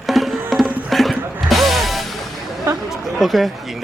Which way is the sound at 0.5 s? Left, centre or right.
Centre.